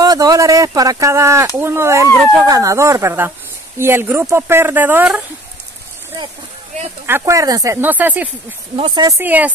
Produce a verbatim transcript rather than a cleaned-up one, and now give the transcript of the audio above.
Dólares para cada uno del grupo ganador, ¿verdad? Y el grupo perdedor, acuérdense, no sé si, no sé si es.